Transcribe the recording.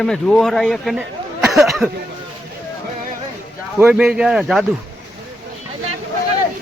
તમે જુઓ હરા એક ને કોઈ મેં ગયા જાદુ.